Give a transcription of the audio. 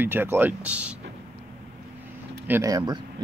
VTEC lights in amber.